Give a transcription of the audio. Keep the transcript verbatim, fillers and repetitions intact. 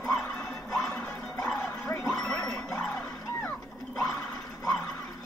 Great swimming.